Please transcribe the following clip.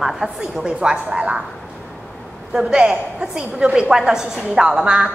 他自己都被抓起来了，对不对？他自己不就被关到西西里岛了吗？